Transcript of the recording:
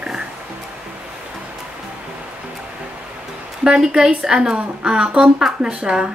Bali guys, ano, compact na siya.